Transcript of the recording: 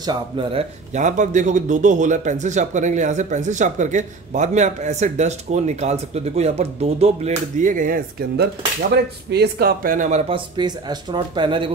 Sharpener है। यहाँ पर देखोगे दो दो होल है पेंसिल शार्प करने के लिए। यहाँ से पेंसिल शार्प करके बाद में आप ऐसे डस्ट को निकाल सकते हो। देखो यहाँ पर दो दो ब्लेड दिए गए हैं इसके अंदर। यहाँ पर एक स्पेस का पेन है हमारे पास, space astronaut pen है। देखो।